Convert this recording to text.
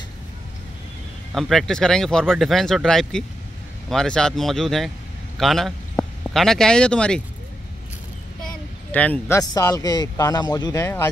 हम प्रैक्टिस करेंगे forward defence और ड्राइव की। हमारे साथ मौजूद हैं कान्हा। कान्हा, क्या एज है तुम्हारी? 10। 10 साल के कान्हा मौजूद हैं आज।